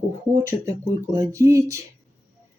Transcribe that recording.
Яку хочете, таку й кладіть.